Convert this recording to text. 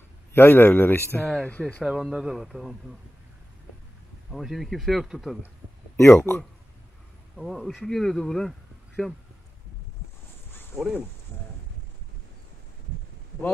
Yayla evleri işte. He, şey hayvanlar da var, tamam. Ama şimdi kimse yoktur tabii. Yok. Ama ışık yanıyordu burada. Akşam. Oraya mı?